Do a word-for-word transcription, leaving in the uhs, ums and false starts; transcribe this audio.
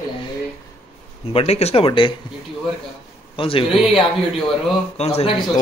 Birthday किसका birthday? YouTuber का। कौन से यूट्यूबर? आप यूट्यूबर हो? कौन से?